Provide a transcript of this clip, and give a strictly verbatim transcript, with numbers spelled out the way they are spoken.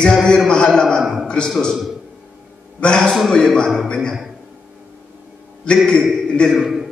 የእግዚአብሔር መሐላ ማን ነው? ክርስቶስ ነው። በራሱ ነው የማለው በእኛ ልክ እንዴት ነው?